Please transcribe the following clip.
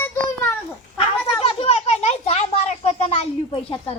જોઈ મારો તો. ફરવા જાવું. હોય કોઈ નહીં જાય મારે કોઈ તને આલ્યું પૈસા તરત.